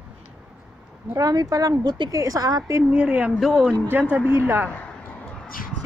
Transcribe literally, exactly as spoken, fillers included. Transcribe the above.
Marami palang butiki sa atin, Miriam. Doon, dyan sa Bila.